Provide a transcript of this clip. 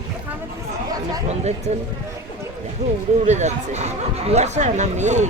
উনি ফোন দেখছেন, দেখো উড়ে উড়ে যাচ্ছে। কুয়াশা না মেঘ?